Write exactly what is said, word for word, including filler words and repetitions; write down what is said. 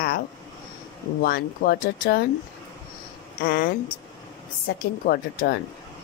Have one quarter turn and second quarter turn.